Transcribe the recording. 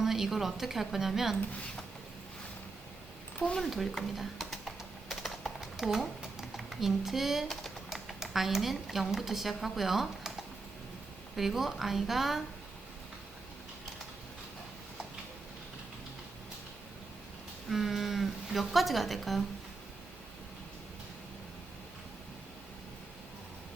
이걸 어떻게 할 거냐면 for문을 돌릴 겁니다. for int i는 0부터 시작하고요. 그리고 i가 몇 가지 가야 될까요?